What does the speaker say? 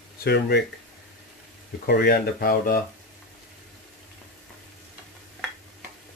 Turmeric, the coriander powder.